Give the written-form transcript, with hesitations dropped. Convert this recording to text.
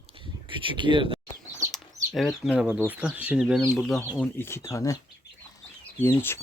Küçük yerden. Evet, merhaba dostlar. Şimdi benim burada 12 tane yeni çıkmış.